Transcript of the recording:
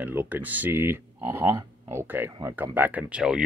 And look and see. Uh-huh. Okay, I'll come back and tell you.